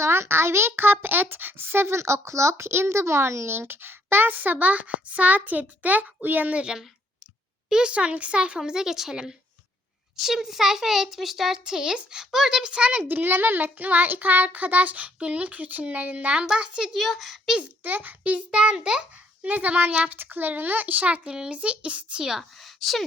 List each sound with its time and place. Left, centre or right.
0.0 s speech: right
2.0 s a child's voice: right
13.1 s a child's voice: right; by 16.9 s centre
16.9 s a child's voice: centre
17.6 s a child's voice: right; by 19.0 s centre
19.4 s a child's voice: right
21.2 s a child's voice: centre
22.6 s a sound: centre